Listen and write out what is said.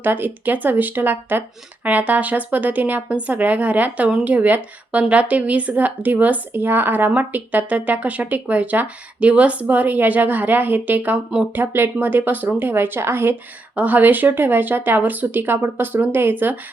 इतक्या चविष्ट लागतात. आणि आता अशाच पद्धतीने आपण सगळ्या घाऱ्या तळून घेऊयात. 15 ते 20 दिवस ह्या आरामात टिकतात. तर त्या कशा टिकवायच्या, दिवसभर या ज्या घाऱ्या आहेत ते एका मोठ्या प्लेटमध्ये पसरून ठेवायच्या आहेत, हवेशीर ठेवायच्या, त्यावर सुती कापड पसरून द्यायचं.